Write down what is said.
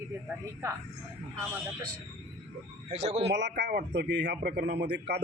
देत आहे का, हा माझा प्रश्न. तुम्हाला काय वाटतं की ह्या प्रकरणामध्ये का?